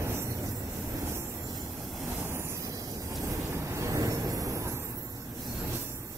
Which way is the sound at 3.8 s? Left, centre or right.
Right.